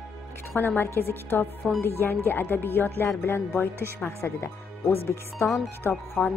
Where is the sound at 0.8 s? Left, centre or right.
Left.